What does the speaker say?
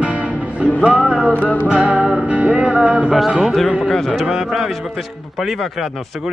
Зі мною тепер і Zobacz tu, coś wam pokażę. Trzeba naprawić, bo ktoś paliwa kradnął, szczególnie.